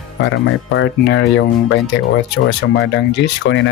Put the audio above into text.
Para may partner yung 28 o sumadang 10. Kunin.